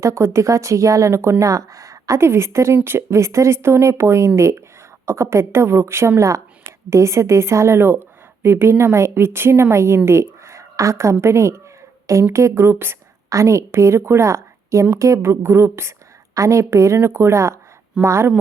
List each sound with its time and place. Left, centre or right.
0.0 s a woman's voice: right